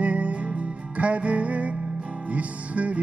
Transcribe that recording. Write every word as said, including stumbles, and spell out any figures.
가득 있으리.